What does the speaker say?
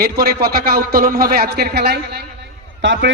এরপরে পতাকা উত্তোলন হবে আজকের খেলায়। তারপরে।